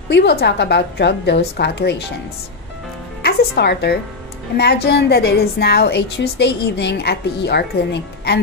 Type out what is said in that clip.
We will talk about drug dose calculations. As a starter, imagine that it is now a Tuesday evening at the ER clinic and